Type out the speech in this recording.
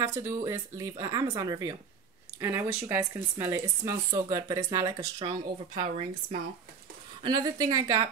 Have to do is leave an Amazon review. And I wish you guys can smell it. It smells so good, but it's not like a strong, overpowering smell. Another thing I got